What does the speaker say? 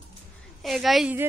ए guys, इधर।